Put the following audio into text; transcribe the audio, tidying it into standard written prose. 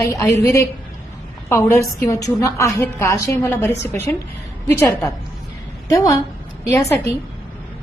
काही आयुर्वेदिक पावडर्स किंवा चूर्ण आहेत का, असे मला बरेचसे पेशंट विचारतात. तेव्हा यासाठी.